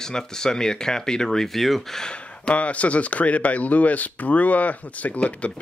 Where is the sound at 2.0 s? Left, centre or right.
Left.